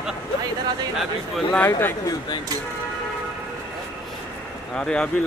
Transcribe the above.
Happy birthday. Light. Thank you, thank you. अरे अभी।